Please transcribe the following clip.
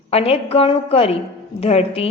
અનેકગણું કરી ધરતી.